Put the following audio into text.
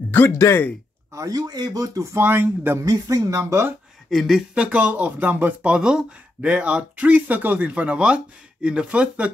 Good day. Are you able to find the missing number in this circle of numbers puzzle? There are three circles in front of us. In the first circle,